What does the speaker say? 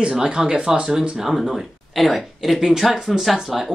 Reason I can't get faster internet, I'm annoyed. Anyway, it had been tracked from satellite.